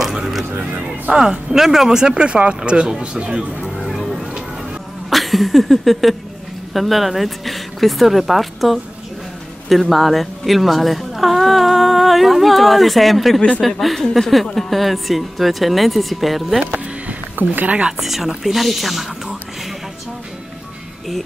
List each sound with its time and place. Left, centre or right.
0.0 s music: centre
1.1 s speech: centre
3.6 s a sound: centre
4.0 s a sound: centre
6.7 s a woman's voice: centre
17.4 s speech: right
17.9 s speech: centre